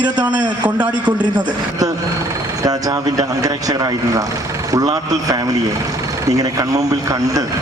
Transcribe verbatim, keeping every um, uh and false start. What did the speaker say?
തീരത്താണ് കൊണ്ടാടിക്കൊണ്ടിരുന്നത്. രാജാവിന്റെ അംഗരക്ഷകരായിരുന്ന ഉള്ളാട്ടിൽ ഫാമിലിയെ ഇങ്ങനെ കൺമുമ്പിൽ കണ്ട്.